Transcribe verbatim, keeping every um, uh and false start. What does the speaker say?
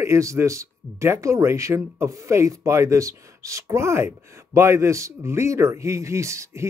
Is this declaration of faith by this scribe, by this leader. He, he, he.